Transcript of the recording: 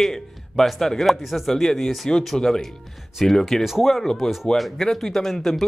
Va a estar gratis hasta el día 18 de abril. Si lo quieres jugar, lo puedes jugar gratuitamente en